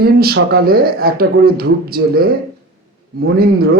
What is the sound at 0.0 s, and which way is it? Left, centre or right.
Speech, right.